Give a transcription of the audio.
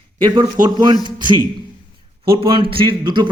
এরপর 4.3, 4.3-র দুটো।